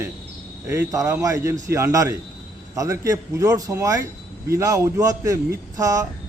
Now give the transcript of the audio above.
এই তারামা এজেন্সি আন্ডারে তাদেরকে পুজোর সময় বিনা অজুহাতে মিথ্যা।